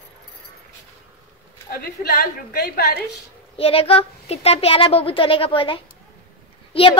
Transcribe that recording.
अभी फिलहाल रुक गई बारिश। ये देखो कितना प्यारा बबूतोले का पौधा है। ये।